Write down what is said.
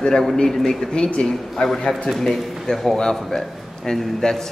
That I would need to make the painting, I would have to make the whole alphabet. And that's